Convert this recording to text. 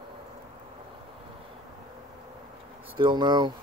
Still no.